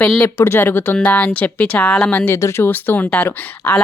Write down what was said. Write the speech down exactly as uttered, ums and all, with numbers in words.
పెళ్ళి ఎప్పుడు జరుగుతుందా అని చెప్పి చాలామంది ఎదురు చూస్తూ ఉంటారు. అలా.